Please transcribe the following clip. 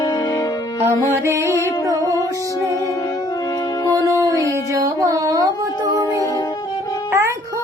আমার এই প্রশ্নে কোনোই জবাব তুমি এখন।